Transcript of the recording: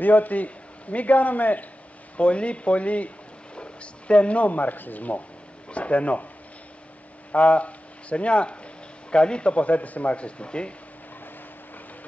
Διότι μην κάνουμε πολύ πολύ στενό μαρξισμό. Στενό. Σε μια καλή τοποθέτηση μαρξιστική.